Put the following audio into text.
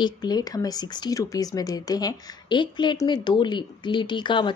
एक प्लेट हमें 60 रुपीज़ में देते हैं। एक प्लेट में 2 लिट्टी का।